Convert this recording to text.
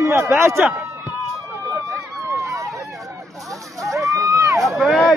Becha.